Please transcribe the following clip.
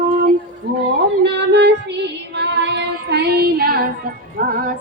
ఓం నమ శివాయ కైలాస.